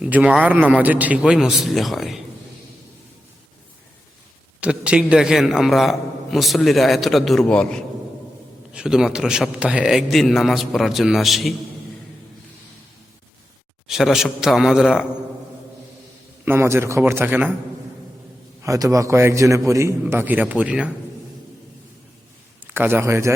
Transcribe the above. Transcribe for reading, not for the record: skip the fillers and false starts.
জুমার নামাজে ঠিকই মুসল্লি হয়। তো ঠিক দেখেন, আমরা মুসল্লিরা এতটা দুর্বল, শুধুমাত্র সপ্তাহে একদিন নামাজ পড়ার জন্য আসি। সারা সপ্তাহ আমাদের নামাজের খবর থাকে না, হয়তো বা কয়েকজনে পড়ি, বাকিরা পড়ি না, কাজা হয়ে যায়।